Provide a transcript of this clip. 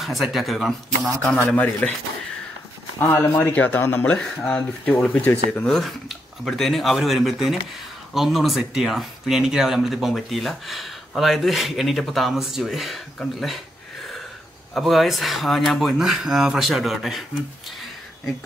സെറ്റാക്കി വെക്കണം. ആ കാണുന്ന അലമാരിയല്ലേ, ആ അലമാരിക്കകത്താണ് നമ്മൾ ഗിഫ്റ്റ് ഒളിപ്പിച്ച് വെച്ചേക്കുന്നത്. അപ്പോഴത്തേന് അവർ വരുമ്പോഴത്തേന് ഒന്നുകൂടെ സെറ്റ് ചെയ്യണം. പിന്നെ എനിക്ക് രാവിലെ അമ്പലത്തിൽ പോകാൻ പറ്റിയില്ല, അതായത് എണീറ്റപ്പോൾ താമസിച്ച് പോയി, കണ്ടില്ലേ. അപ്പോൾ ഗായ്സ്, ഞാൻ പോയി ഇന്ന് ഫ്രഷ് ആയിട്ട് വരട്ടെ.